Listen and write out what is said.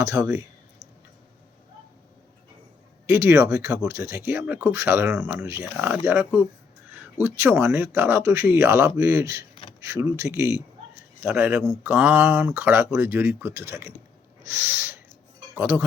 হবে, এটির অপেক্ষা করতে থাকি আমরা খুব সাধারণ মানুষ যারা। আর যারা খুব উচ্চ মানের তারা তো সেই আলাপের শুরু থেকেই তারা এরকম কান খাড়া করে জরিপ করতে থাকেন কতখানি।